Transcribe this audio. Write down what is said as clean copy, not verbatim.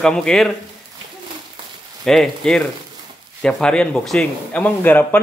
Kamu Kir? Kir. Tiap hari unboxing. Emang garapan.